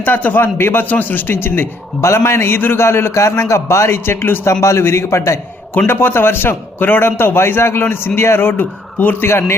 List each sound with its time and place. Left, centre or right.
0.0 s a man's voice: left
5.9 s a man's voice: left